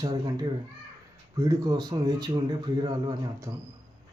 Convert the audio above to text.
అంటే ప్రియుడి కోసం వేచి ఉండే ప్రియురాలు అని అర్థం.